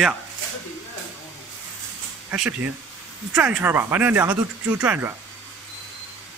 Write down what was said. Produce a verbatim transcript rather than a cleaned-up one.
呀，拍视频，你转一圈吧，把这两个都都转转。